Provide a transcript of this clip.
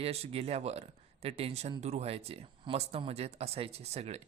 यश गेल्यावर ते टेन्शन दूर व्हायचे. मस्त मजेत असायचे सगळे.